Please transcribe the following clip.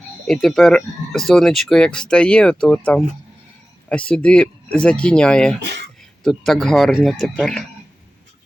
І тепер сонечко як встає, то там, а сюди затіняє. Тут так гарно тепер.